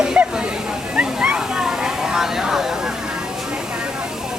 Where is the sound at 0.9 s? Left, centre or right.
Centre.